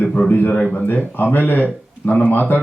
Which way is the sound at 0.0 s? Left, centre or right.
Left.